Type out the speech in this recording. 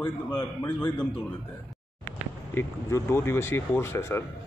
मरीज वही दम तोड़ देते हैं। एक जो 2 दिवसीय कोर्स है सर।